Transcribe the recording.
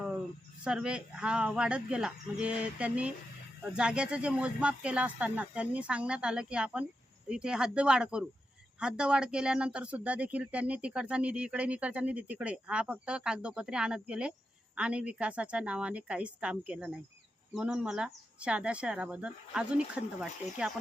सर्वे हा वाढत गेला. म्हणजे त्यांनी जाग्याचं जे मोजमाप केलं असताना त्यांनी सांगण्यात आलं की आपण इथे हद्दवाढ करू. हद्दवाढ केल्यानंतर सुद्धा देखील त्यांनी तिकडचा निधी इकडे, इकडचा निधी तिकडे, हा फक्त कागदोपत्री आणत गेले आणि विकासाच्या नावाने काहीच काम केलं नाही. म्हणून मला शहादा शहराबद्दल अजूनही खंत वाटते की आपण.